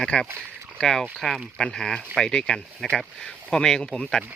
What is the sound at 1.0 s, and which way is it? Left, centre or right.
Speech, centre.